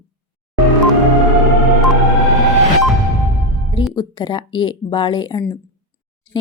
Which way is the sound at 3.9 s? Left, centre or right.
Centre.